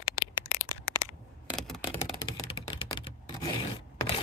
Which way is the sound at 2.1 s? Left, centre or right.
Centre.